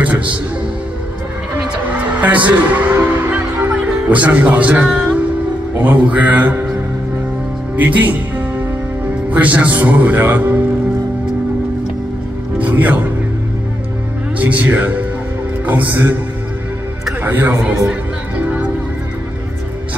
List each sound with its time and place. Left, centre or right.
1.6 s music: centre
5.8 s a man's voice: right
7.7 s a man's voice: right
9.3 s a man's voice: centre
12.5 s music: centre
14.4 s a man's voice: centre
17.2 s a man's voice: right
18.4 s music: centre